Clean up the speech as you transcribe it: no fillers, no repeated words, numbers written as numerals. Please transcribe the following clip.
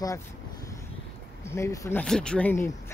Month. Maybe for another draining.